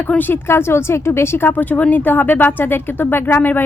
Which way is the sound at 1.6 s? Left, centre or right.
Left.